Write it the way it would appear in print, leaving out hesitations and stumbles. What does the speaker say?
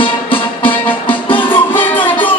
La trompeta y todo.